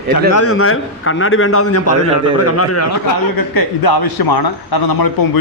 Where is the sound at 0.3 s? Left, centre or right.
Left.